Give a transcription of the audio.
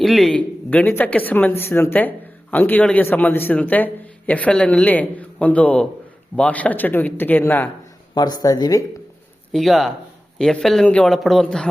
ಇಲ್ಲಿ ಗಣಿತಕ್ಕೆ ಸಂಬಂಧಿಸಿದಂತೆ, ಅಂಕಿಗಳಿಗೆ ಸಂಬಂಧಿಸಿದಂತೆ FLNನಲ್ಲಿ ಒಂದು ಭಾಷಾ ಚಟುವಟಿಕೆಯನ್ನು ಮಾಡಿಸ್ತಾ ಇದ್ದೀವಿ. ಈಗ FLNಗೆ ಒಳಪಡುವಂತಹ.